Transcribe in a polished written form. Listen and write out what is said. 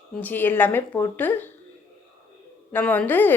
இஞ்சி எல்லாமே போட்டு நம்ம வந்து.